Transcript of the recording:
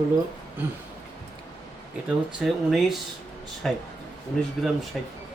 হলো এটা হচ্ছে 19 60, 19 গ্রাম 60।